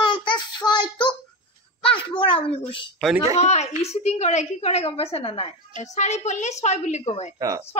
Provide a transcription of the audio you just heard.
ছয়টো 5 বৰা বুলি কৈছে। হয় নেকি? নহয়, ই চিটিং কৰে, কি কৰে গম পাইছে নে নাই? চাৰি পল্লী ছয় বুলি কয়।